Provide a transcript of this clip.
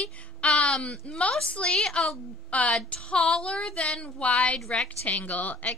Mostly a taller than wide rectangle.